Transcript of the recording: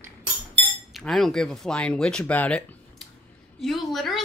I don't give a flying witch about it. You literally.